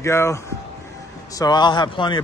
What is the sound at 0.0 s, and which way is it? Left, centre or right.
Speech, centre.